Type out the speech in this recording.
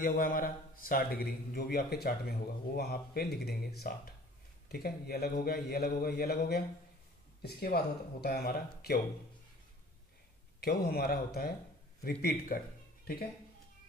दिया हुआ है हमारा 60 डिग्री, जो भी आपके चार्ट में होगा वो वहाँ पे लिख देंगे 60, ठीक है। ये अलग हो गया, ये अलग हो गया, ये अलग हो गया। इसके बाद होता है हमारा क्यू। क्यू हमारा होता है रिपीट कट, ठीक है।